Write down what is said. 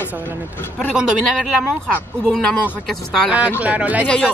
Pasado, la neta. Porque cuando vine a ver la monja, hubo una monja que asustaba a la gente. Claro, la Dije yo,